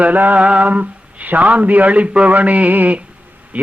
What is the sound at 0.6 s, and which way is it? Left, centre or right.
Mantra, right.